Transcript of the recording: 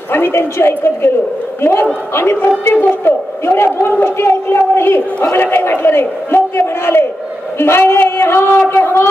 आम्ही त्यांची ऐकत गेलो. मग आम्ही प्रत्येक गोष्ट, एवढ्या दोन गोष्टी ऐकल्यावरही आम्हाला काही वाटलं नाही. मग ते म्हणाले, मैंने यहाँ के.